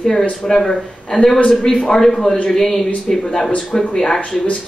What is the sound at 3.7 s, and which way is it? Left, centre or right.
Speech, left.